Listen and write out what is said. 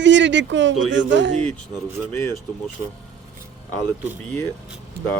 Вірю нікому, ти То є знаєш. логічно, розумієш, тому що. Але тобі, да,